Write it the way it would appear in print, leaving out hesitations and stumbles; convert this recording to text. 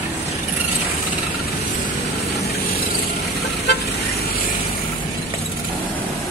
(no speech)